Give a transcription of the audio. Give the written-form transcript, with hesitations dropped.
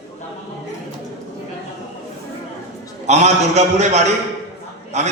আমার দুর্গাপুরে বাড়ি। আমি।